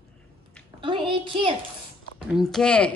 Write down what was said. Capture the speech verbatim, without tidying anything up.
I eat chips. Okay.